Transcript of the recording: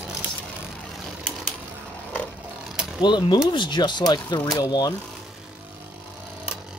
Well, it moves just like the real one.